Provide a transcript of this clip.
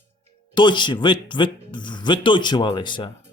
Виточувалися.